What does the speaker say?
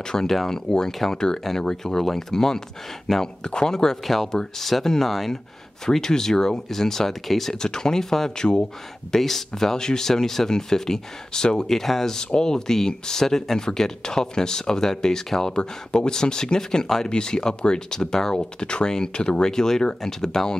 Run down or encounter an irregular length month. Now, the chronograph caliber 79320 is inside the case. It's a 25 jewel base Valjoux 7750, so it has all of the set it and forget it toughness of that base caliber, but with some significant IWC upgrades to the barrel, to the train, to the regulator, and to the balance.